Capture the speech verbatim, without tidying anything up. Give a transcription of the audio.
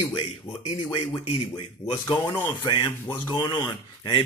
Anyway, well, anyway, well, anyway, what's going on, fam? What's going on? I ain't